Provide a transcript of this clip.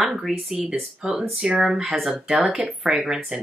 Non-greasy, this potent serum has a delicate fragrance and